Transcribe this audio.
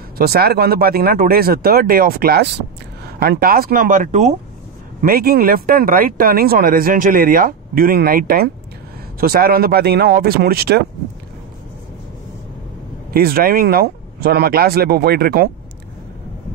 So சாருக்கு வந்து பார்த்தீங்கன்னா today's third day of class and task number 2, making left and right turnings on a residential area during night time. So sir வந்து பார்த்தீங்கன்னா office முடிச்சுட்டு is driving now. So நம்ம கிளாஸில் இப்போ போயிட்டுருக்கோம்.